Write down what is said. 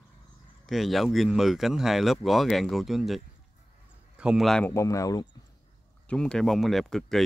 Cái giảo gin 10 cánh hai lớp rõ ràng cô chú anh chị. Không lai một bông nào luôn. Chúng cây bông nó đẹp cực kỳ.